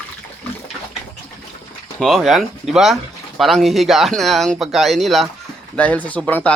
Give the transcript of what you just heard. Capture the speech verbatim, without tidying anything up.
Oh, yan, di ba? Parang hihigaan na ang pagkain nila dahil sa sobrang